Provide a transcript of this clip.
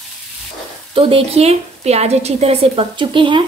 तो देखिए प्याज अच्छी तरह से पक चुके हैं।